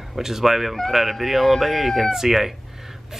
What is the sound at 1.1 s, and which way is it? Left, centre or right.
Speech, centre.